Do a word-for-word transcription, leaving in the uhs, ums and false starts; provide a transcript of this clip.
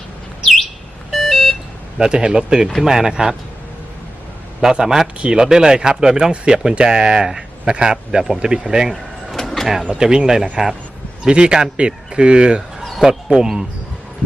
เราจะเห็นรถตื่นขึ้นมานะครับ เราสามารถขี่รถได้เลยครับ โดยไม่ต้องเสียบกุญแจนะครับ เดี๋ยวผมจะบิดคันเร่ง อ่ารถจะวิ่งเลยนะครับ วิธีการปิดคือกดปุ่ม